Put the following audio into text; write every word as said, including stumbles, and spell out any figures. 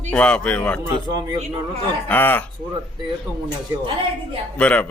વાહ ભાઈ વાહ. હમણાં સ્વામી યજ્ઞ નતો? હા. સુરત તે હતો હું ત્યાં સેવા. બરાબર.